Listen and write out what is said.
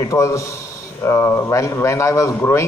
It was when I was growing.